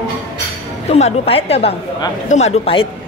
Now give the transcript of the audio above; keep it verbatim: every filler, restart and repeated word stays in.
Itu madu pahit ya, Bang? Hah? Itu madu pahit.